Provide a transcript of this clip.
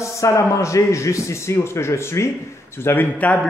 Salle à manger juste ici où ce que je suis. Si vous avez une table